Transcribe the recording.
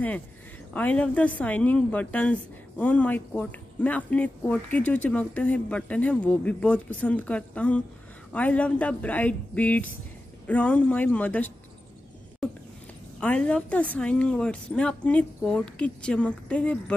हैं। I love the shining buttons on my coat. मैं अपने कोट के जो चमकते हुए बटन हैं वो भी बहुत पसंद करता हूँ। I love the bright beads round my mother's. I love the shining words. मैं अपने कोट के चमकते हुए।